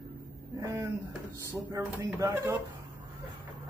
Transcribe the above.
And slip everything back up.